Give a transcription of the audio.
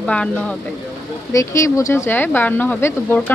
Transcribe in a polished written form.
52 হবে, দেখেই বোঝা যায় 52 হবে। তো বোরকার।